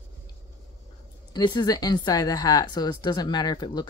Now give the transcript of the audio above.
And this is the inside of the hat, so it doesn't matter if it looks